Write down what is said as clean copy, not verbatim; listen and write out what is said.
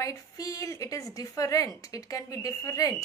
Might feel it is different, it can be different.